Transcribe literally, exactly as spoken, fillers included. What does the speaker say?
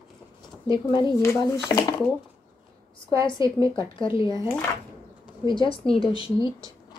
देखो, मैंने ये वाली शीट को स्क्वायर शेप में कट कर लिया है। We just need a sheet.